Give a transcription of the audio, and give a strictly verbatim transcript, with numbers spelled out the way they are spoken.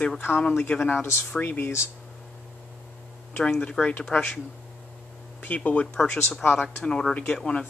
They were commonly given out as freebies during the Great Depression. People would purchase a product in order to get one of